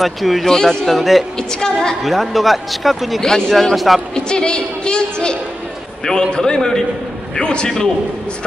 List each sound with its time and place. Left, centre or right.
0.0 s speech: centre
0.5 s a man's voice: centre
0.9 s speech: centre
1.5 s a man's voice: centre
2.0 s speech: centre
3.2 s a man's voice: centre
3.7 s speech: centre
4.1 s a woman's voice: left